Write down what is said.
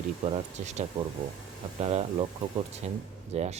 করার চেষ্টা করব। আপনারা লক্ষ্য করছেন যে।